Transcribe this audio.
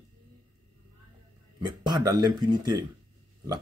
Mais pas dans l'impunité. La.